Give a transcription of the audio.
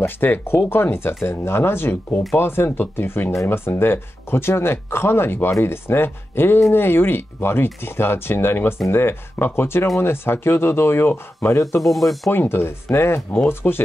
まして、交換率はですね、75%っていう風になりますんで、こちらね、かなり悪いですね。ANA より悪いっていう形になりますんで、まあ、こちらもね、先ほど同様、マリオットボンボイポイントですね、もう少し。